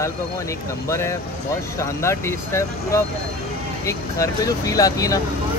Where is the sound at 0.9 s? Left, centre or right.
Centre.